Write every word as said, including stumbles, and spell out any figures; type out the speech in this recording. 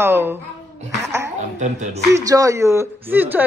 I'm tempted. See joy, oh. See joy.